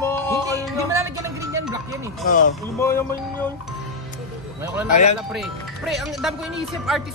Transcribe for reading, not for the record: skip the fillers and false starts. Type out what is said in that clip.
Hindi malalagyan ng green yan, black yan eh. Oo. Ano ba naman yun? Ngayon ko lang naalala, pre. Pre, ang dami ko iniisip, artist.